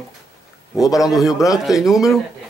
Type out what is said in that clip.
Rua Barão do Rio Branco tem número?